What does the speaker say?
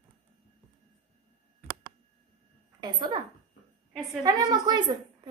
Essa dá. Essa é a mesma coisa.